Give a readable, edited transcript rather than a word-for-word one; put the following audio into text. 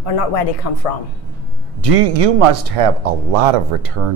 Or not where they come from. You must have a lot of return.